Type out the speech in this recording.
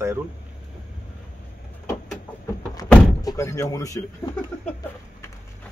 Aerul. După care mi-iau mânușile.